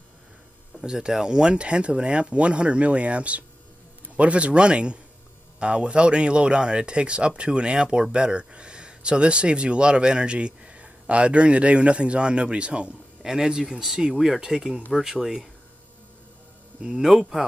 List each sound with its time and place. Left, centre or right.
0.7 s speech: centre
16.8 s speech: centre